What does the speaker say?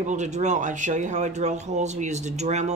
Able to drill. I'd show you how I drilled holes. We used a Dremel.